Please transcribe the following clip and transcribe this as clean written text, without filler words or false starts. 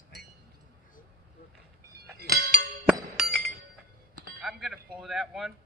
I'm gonna pull that one.